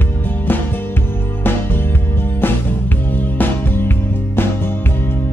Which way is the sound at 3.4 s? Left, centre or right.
Left.